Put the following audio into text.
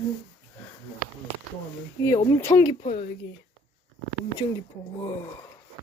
이게 엄청 깊어요, 여기. 엄청 깊어. 우와.